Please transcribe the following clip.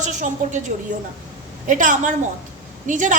সম্পর্কে জড়িও না, এটা আমার মত। নিজের।